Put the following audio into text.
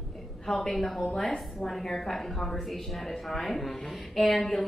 Helping the homeless, one haircut and conversation at a time, and the